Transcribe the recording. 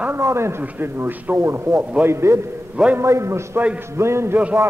I'm not interested in restoring what they did. They made mistakes then just like